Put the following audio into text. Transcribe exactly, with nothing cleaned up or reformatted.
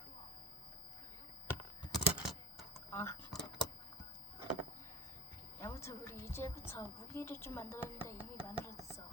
아. 아무튼 우리 이제부터 무기를 좀 만들었는데 이미 만들어졌어.